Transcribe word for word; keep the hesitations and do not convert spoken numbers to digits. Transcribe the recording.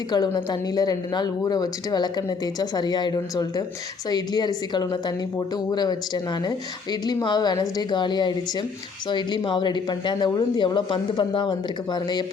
கழுவுன தண்ணியில் ரெண்டு நாள் ஊற வச்சுட்டு விளக்கெண்ணெய் தேய்ச்சா சரியாயிடும்னு சொல்லிட்டு. ஸோ இட்லி அரிசி கழுவுன தண்ணி போட்டு ஊற வச்சுட்டேன் நான். இட்லி மாவு வெனஸ்டே காலி ஆகிடுச்சு. ஸோ இட்லி மாவு ரெடி பண்ணிட்டேன். அந்த உளுந்து எவ்வளோ பந்து பந்தாக வந்திருக்கு பாருங்கள்.